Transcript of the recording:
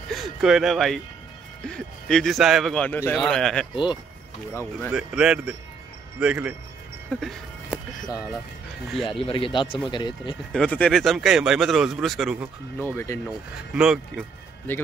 कोई ना भाई, ये जिसा है भगवान ने वैसा बनाया है। ओ, गोरा हूँ मैं। रेड दे, देख ले। साला बिहारी वर्गे दांत चमक रहे तेरे। वो तो तेरे चमके हैं भाई, मैं तो रोज ब्रश करूँ। नो बेटे, नो। नो क्यों? देख।